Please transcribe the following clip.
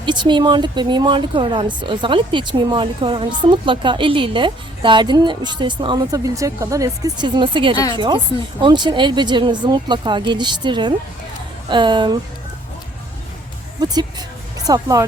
İç mimarlık ve mimarlık öğrencisi, özellikle iç mimarlık öğrencisi mutlaka eliyle derdini müşterisine anlatabilecek kadar eskiz çizmesi gerekiyor. Evet, kesinlikle. Onun için el becerinizi mutlaka geliştirin. Bu tip kitaplar.